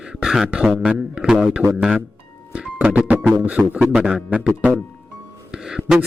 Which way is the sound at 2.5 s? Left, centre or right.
Right.